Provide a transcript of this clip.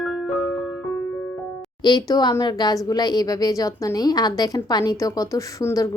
এই তো আমার গাছগুলা এইভাবে যত্ন নেই। আর দেখেন পানি তো কত সুন্দর।